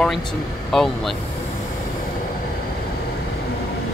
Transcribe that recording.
Warrington only.